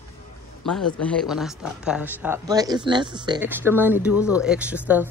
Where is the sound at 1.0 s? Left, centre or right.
Centre.